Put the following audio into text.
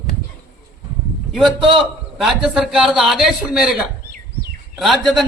ಇವತ್ತು ರಾಜ್ಯ ಸರ್ಕಾರದ ಆದೇಶದ ಮೇರೆಗೆ ರಾಜ್ಯದ.